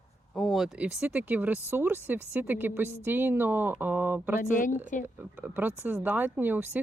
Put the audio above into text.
От, і всі такі в ресурсі, всі такі постійно Моменті. Працездатні, у всіх.